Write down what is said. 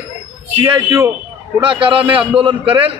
CITU पुढाकाराने आंदोलन करेल.